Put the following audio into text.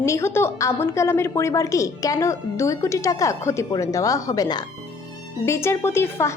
নিহত আবুল কালামের পরিবারকে কেন 2 কোটি টাকা ক্ষতিপূরণ দেওয়া হবে না? বিচারপতি।